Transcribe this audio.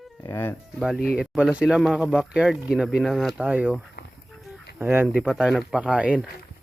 Ayan. Bali, ito pala sila mga ka-backyard. Ginabi na nga tayo. Ayan, di pa tayo nagpakain.